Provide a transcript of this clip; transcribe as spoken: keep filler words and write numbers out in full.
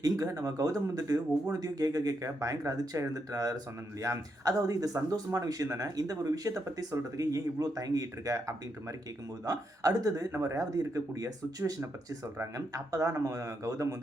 இங்க நம்ம கௌதம் வந்துட்டு ஒவ்வொன்றுத்தையும் கேட்க கேட்க பயங்கர அதிர்ச்சியா இருந்துட்டாரு சொன்னேன் இல்லையா? அதாவது இது சந்தோஷமான விஷயம் தானே, இந்த ஒரு விஷயத்தை பத்தி சொல்றதுக்கு ஏன் இவ்வளோ தயங்கிட்டு இருக்க அப்படின்ற மாதிரி கேட்கும்போது தான் அடுத்தது நம்ம ரேவதி இருக்கக்கூடிய சுச்சுவேஷனை பற்றி சொல்றாங்க. அப்பதான் நம்ம கௌதம் வந்து.